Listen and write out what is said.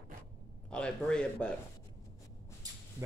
All that bread, but.